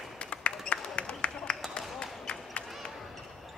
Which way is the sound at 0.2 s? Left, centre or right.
Left.